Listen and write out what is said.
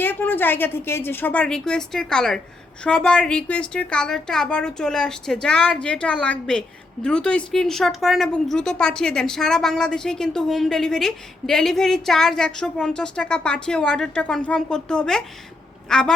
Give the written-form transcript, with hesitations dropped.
যে কোনো জায়গা থেকে যে সবার রিকোয়েস্টের কালার, সবার রিকোয়েস্টের কালারটা আবারও চলে আসছে। যার যেটা লাগবে দ্রুত স্ক্রিনশট করেন এবং দ্রুত পাঠিয়ে দেন। সারা বাংলাদেশেই কিন্তু home delivery, delivery charge 150 টাকা পাঠিয়ে অর্ডারটা কনফার্ম করতে হবে। আবার।